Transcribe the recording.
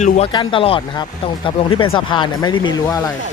รั้วกั้นตลอดนะครับ ตรงที่เป็นสะพานเนี่ยไม่ได้มีรั้วอะไร